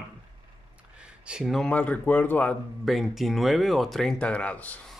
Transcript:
si no mal recuerdo, a 29 o 30 grados.